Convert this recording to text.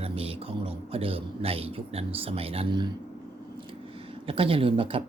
รมีของหลวงพ่อเดิมในยุคนั้นสมัยนั้น แล้วก็อย่าลืมนะครับ